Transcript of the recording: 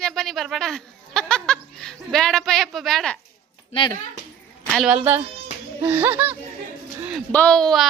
ನೀ ಬರ್ಬೇಡ, ಬೇಡಪ್ಪ ಯಪ್ಪ ಬೇಡ. ನಡ್ರಿ ಅಲ್ಲಿ ಹೊಲ್ದ ಬೌವ.